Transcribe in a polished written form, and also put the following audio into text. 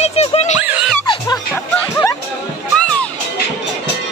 ଚୁକୁନି।